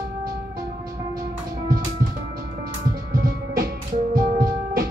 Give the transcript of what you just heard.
(no speech)